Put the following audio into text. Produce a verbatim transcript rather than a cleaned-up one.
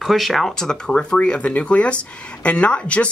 Push out to the periphery of the nucleus and not just